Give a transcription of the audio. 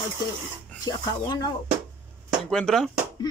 Se acabó, no. ¿Se encuentra?